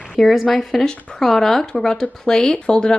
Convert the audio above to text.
Here is my finished product. We're about to plate. Folded up